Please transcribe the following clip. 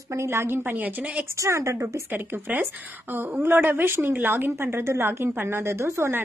பண்ணி லாகின் பண்ணியாச்சுன்னா extra 100 rupees கிடைக்கும் ஃப்ரெண்ட்ஸ். உங்களோட விஷ், நீங்கள் லாகின் பண்ணுறது லாகின் பண்ணாததும். ஸோ நான்